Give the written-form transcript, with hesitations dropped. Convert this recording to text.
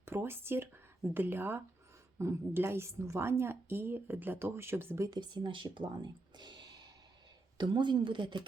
Простір для існування і для того, щоб збити всі наші плани. Тому він буде такий.